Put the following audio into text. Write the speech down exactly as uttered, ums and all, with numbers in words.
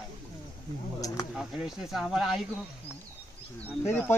फेरि।